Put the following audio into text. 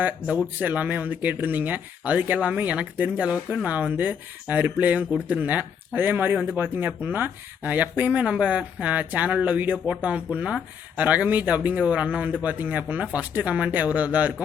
Doubts எல்லாமே வந்து கேட்டிருந்தீங்க. அதுக்கெல்லாமே எனக்கு தெரிஞ்ச அளவுக்கு நான் வந்து ரிப்ளையும் கொடுத்துருந்தேன். அதே மாதிரி வந்து பார்த்தீங்க அப்படின்னா எப்பயுமே நம்ம சேனலில் வீடியோ போட்டோம் அப்படின்னா ரகமீத் அப்படிங்கிற ஒரு அண்ணன் வந்து பார்த்தீங்க அப்படின்னா ஃபஸ்ட்டு கமெண்ட்டே அவராக தான் இருக்கும்.